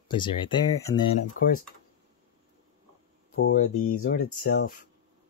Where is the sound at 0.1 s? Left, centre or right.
Centre.